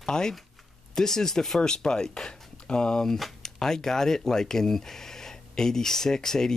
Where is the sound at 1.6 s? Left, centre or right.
Centre.